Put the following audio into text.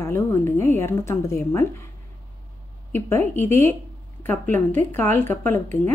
அளவு வந்துங்க 250 ml. இப்போ இதே கப்பில் வந்து 1/4 கப் அளவுக்குங்க.